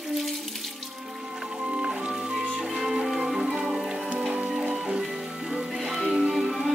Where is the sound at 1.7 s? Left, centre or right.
Right; by 3.8 s centre.